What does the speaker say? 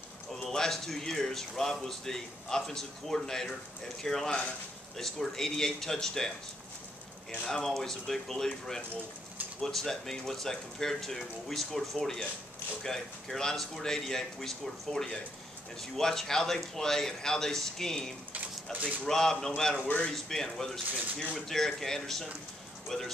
Over the last 2 years, Rob was the offensive coordinator at Carolina. They scored 88 touchdowns. And I'm always a big believer in, well, what's that mean? What's that compared to? Well, we scored 48, okay? Carolina scored 88, we scored 48. And if you watch how they play and how they scheme, I think Rob, no matter where he's been, whether it's been here with Derek Anderson, whether it's